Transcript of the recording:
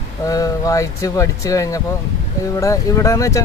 വായിച്ച് പഠിച്ചു കഴിഞ്ഞപ്പോൾ ഇവിടെ എന്ന് വെച്ചാൽ.